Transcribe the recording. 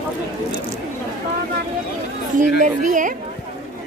Sleeveless भी है।